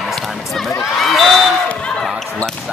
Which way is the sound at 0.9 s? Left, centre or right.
Centre.